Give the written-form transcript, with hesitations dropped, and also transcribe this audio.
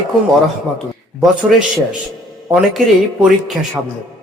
আলাইকুম ওয়া রাহমাতুল্লাহ। বছরের শেষ, অনেকেরই পরীক্ষা সামনে।